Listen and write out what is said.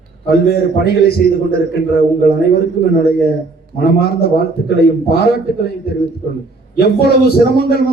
பல்வேறு பணிகளை செய்து கொண்டிருக்கின்ற உங்கள் அனைவருக்கும் என்னுடைய மனமார்ந்த வாழ்த்துக்களையும் பாராட்டுகளையும் தெரிவித்துக் கொள்ளும். எவ்வளவு சிரமங்கள்.